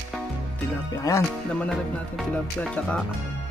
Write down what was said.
Tilapia. Ayan, laman na rin natin tilapia tsaka.